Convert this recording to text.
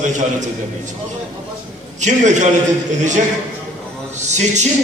Vekalet edemeyecek. Kim vekalet edecek? Seçim.